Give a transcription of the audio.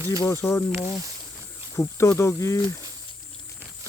버섯, 뭐 굽더덕이.